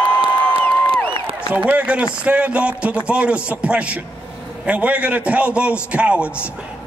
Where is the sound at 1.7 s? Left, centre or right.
Centre.